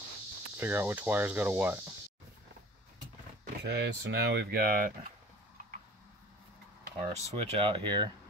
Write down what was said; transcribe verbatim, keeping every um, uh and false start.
Figure out which wires go to what. Okay, so now we've got our switch out here.